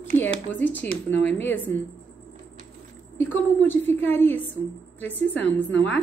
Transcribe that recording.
Que é positivo, não é mesmo? E como modificar isso? Precisamos, não